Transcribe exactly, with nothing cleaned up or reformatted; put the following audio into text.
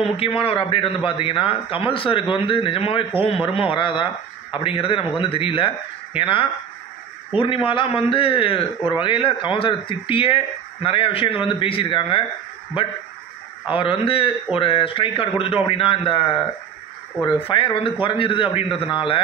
முக்கியமான ஒரு அப்டேட் வந்து பார்த்தீங்கன்னா, கமல் சாருக்கு வந்து நிஜமாவே கோவம் வருமா வராதா அப்படிங்கிறது நமக்கு வந்து தெரியல. ஏன்னா பூர்ணிமாலாம் வந்து ஒரு வகையில் கமல் சார் திட்டியே நிறையா விஷயங்கள் வந்து பேசியிருக்காங்க. பட் அவர் வந்து ஒரு ஸ்ட்ரைக் கார்டு கொடுத்துட்டோம் அப்படின்னா இந்த ஒரு ஃபயர் வந்து குறைஞ்சிருது அப்படின்றதுனால.